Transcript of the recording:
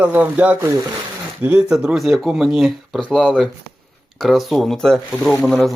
Раз вам дякую. Дивіться, друзі, яку мені прислали красу. Ну, це по-другому не.